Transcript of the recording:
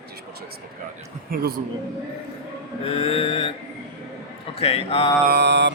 Gdzieś po trzech spotkaniach. Rozumiem. Okej, a